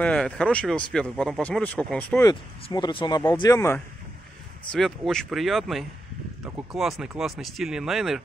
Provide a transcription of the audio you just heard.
Это хороший велосипед, вы потом посмотрите, сколько он стоит. Смотрится он обалденно. Цвет очень приятный. Такой классный, классный, стильный найнер.